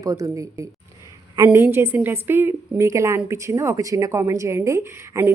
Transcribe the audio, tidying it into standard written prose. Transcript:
అయిపోతుంది. అండ్ నేను చేసిన రెసిపీ మీకు ఎలా అనిపించిందో ఒక చిన్న కామెంట్ చేయండి. అండ్.